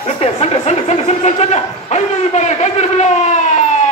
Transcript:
Centre centre centre centre centre.